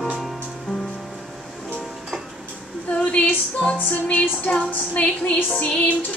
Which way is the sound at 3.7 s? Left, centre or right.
Left.